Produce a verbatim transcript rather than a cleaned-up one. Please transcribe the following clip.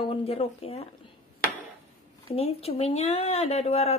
Daun jeruk ya. Ini cuminya ada dua ratus.